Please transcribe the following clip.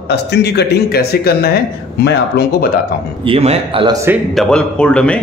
आस्तीन की कटिंग कैसे करना है मैं आप लोगों को बताता हूँ। ये मैं अलग से डबल फोल्ड में।